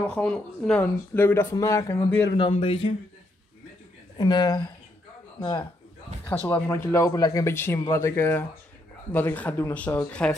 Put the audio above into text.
We gewoon, nou, een leuke dag van maken en proberen we dan een beetje. En nou ja, ik ga zo wel even een rondje lopen, laat ik een beetje zien wat ik ga doen of zo. Ik ga even.